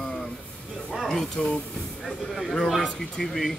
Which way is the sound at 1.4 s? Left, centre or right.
Centre.